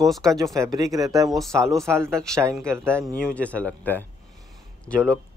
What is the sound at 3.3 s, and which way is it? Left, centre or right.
Speech, centre.